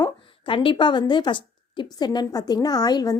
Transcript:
கண்டிப்பாக வந்து first tips என்னன்னு பார்த்தீங்கன்னா, ஆயில் வந்து.